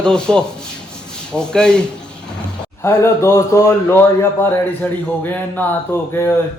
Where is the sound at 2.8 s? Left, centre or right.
Centre.